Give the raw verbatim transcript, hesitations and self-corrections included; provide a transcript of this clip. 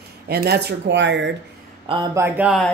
And that's required uh, by God.